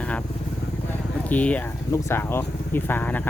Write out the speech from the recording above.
นะครับ เมื่อกี้ลูกสาวพี่ฟ้านะครับ